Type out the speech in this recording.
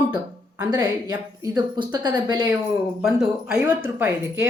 ಅಂದರೆ ಇದು ಪುಸ್ತಕದ ಬೆಲೆಯು ಬಂದು 50 ರೂಪಾಯಿ ಇದೆ.